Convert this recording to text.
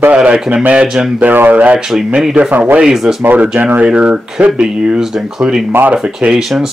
But I can imagine there are actually many different ways this motor generator could be used, including modifications.